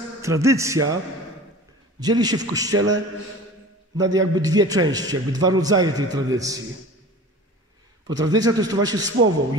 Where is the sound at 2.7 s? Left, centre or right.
Right.